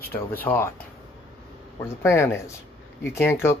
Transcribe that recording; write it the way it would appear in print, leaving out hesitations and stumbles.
Stove is hot where the pan is. You can cook.